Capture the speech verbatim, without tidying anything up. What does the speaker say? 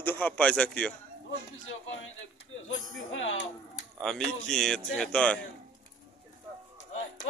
Do rapaz aqui, ó. A mil e quinhentos, gente, ó.